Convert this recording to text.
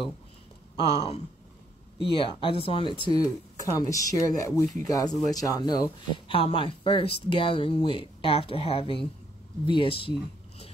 Yeah, I just wanted to come and share that with you guys and let y'all know how my first gathering went after having VSG.